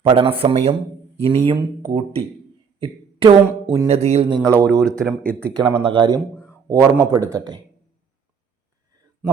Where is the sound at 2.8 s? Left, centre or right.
Centre.